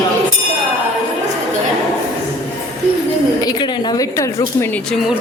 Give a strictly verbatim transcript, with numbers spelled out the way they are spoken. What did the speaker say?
इकडे ना विठ्ठल रुक्मिणीची मूर्ती.